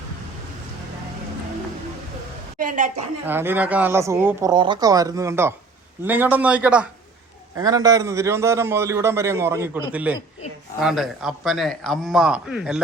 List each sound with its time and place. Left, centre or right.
2.6 s a woman's voice: right
3.2 s a man's voice: centre